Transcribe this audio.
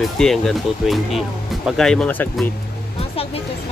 50 hanggang 220. Pagka yung mga sagmit. Mga sagmit, mas